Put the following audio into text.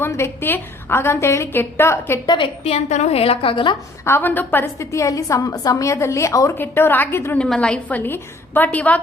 ಒಂದು ವ್ಯಕ್ತಿ ಹಾಗಂತ ಹೇಳಿ ಕೆಟ್ಟ ಕೆಟ್ಟ ವ್ಯಕ್ತಿ ಅಂತಾನೂ ಹೇಳಕ್ಕಾಗಲ್ಲ. ಆ ಒಂದು ಪರಿಸ್ಥಿತಿಯಲ್ಲಿ, ಸಮಯದಲ್ಲಿ ಅವ್ರು ಕೆಟ್ಟವರಾಗಿದ್ರು ನಿಮ್ಮ ಲೈಫಲ್ಲಿ. ಬಟ್ ಇವಾಗ.